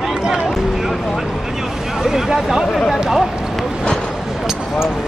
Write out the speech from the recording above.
你哋走，你哋走。